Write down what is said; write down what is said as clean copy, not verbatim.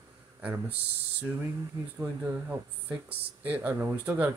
And I'm assuming he's going to help fix it. I don't know, we still got to